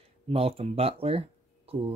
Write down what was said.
Malcolm Butler, cool.